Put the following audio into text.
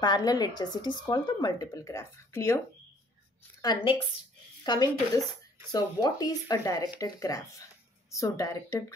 Parallel edges, it is called the multiple graph. Clear? And next, coming to this, so what is a directed graph? So directed